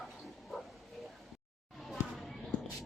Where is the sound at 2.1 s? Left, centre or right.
Centre.